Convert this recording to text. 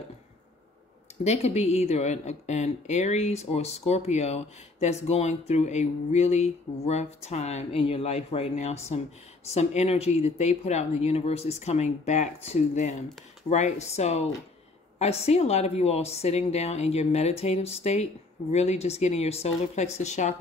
There could be either an Aries or a Scorpio that's going through a really rough time in your life right now. Some energy that they put out in the universe is coming back to them, right? So I see a lot of you all sitting down in your meditative state, really just getting your solar plexus chakra.